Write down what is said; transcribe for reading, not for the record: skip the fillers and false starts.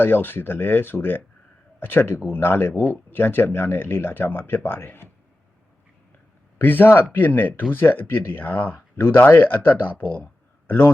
ရောက်စေသလဲဆိုတဲ့အချက်တွေကိုနားလည်ဖို့ကျမ်းချက်များနဲ့လေ့လာကြမှာဖြစ်ပါတယ်။ဗီဇအပြစ်နဲ့ဒုစရိုက်အပြစ်တွေဟာလူသားရဲ့အသက်တာပေါ်အလွန်